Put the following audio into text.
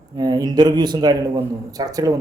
ഇന്റർവ്യൂസും കാര്യങ്ങളും വന്നു, ചർച്ചകൾ വന്നു.